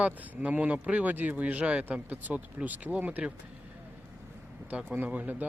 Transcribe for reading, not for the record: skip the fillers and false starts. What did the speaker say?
На моноприводі, виїжджає там 500 плюс кілометрів. Так вона виглядає.